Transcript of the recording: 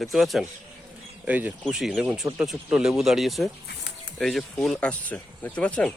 দেখতে পাচ্ছেন? এই যে কুশি, দেখুন ছোট্ট ছোট্ট লেবু দাঁড়িয়েছে, এই যে ফুল আসছে, দেখতে পাচ্ছেন?